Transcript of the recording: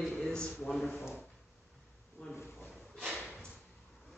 Is wonderful. Wonderful.